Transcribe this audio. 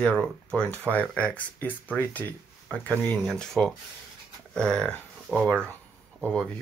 0.5x is pretty convenient for overview.